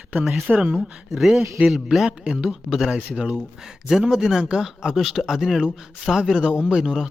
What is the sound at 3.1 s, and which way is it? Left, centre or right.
Speech, centre.